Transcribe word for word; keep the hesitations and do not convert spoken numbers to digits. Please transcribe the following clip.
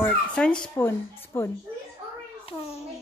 Saan yung spoon? Spoon.